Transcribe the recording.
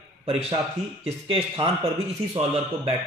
परीक्षा थी, जिसके स्थान पर भी इसी सॉल्वर को।